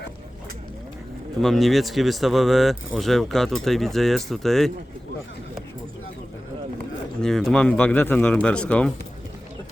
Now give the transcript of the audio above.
Tu mam niemieckie wystawowe orzełka, tutaj widzę jest tutaj. Nie wiem, tu mamy bagnetę norymberską.